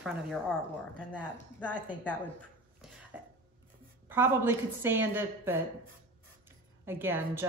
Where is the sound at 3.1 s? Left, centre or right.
Centre.